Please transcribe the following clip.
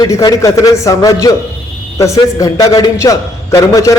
ठिकाणी कचऱ्याचे साम्राज्य तसेच घंटागाडींच्या कर्मचाऱ्या.